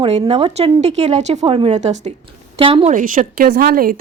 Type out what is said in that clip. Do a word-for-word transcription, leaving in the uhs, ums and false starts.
नवचंडी केल्याचे फळ मिळत असते. त्यामुळे शक्य झाले.